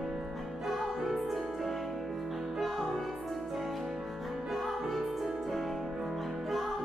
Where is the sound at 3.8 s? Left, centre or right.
Centre.